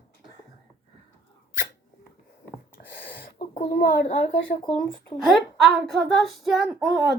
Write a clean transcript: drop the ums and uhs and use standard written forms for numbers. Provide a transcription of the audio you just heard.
Kolum ağrıdı. Arkadaşlar, kolum tutuldu. Hep arkadaş diyen o.